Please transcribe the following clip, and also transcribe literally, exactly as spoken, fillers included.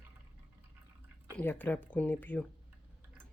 Я крепку не п'ю.